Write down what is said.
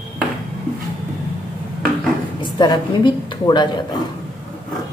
इस तरफ में भी थोड़ा ज़्यादा है।